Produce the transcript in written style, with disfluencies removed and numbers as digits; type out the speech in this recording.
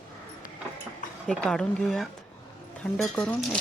हे काढून घेऊयात. थंड करून.